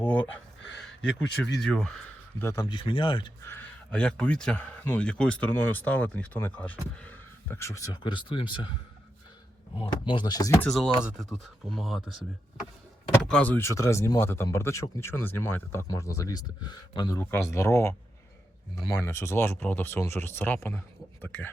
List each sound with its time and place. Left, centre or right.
1.2 s speech: left
1.6 s speech: centre
2.4 s speech: centre
3.4 s speech: centre
9.7 s speech: left; by 12.0 s centre
13.1 s speech: centre
19.0 s speech: centre